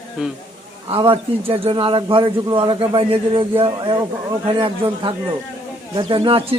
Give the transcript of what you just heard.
আবার তিন চারজন আর এক ঘরে ঢুকলো, আর বাইরে দিল, দিয়ে ওখানে একজন থাকলো যাতে না।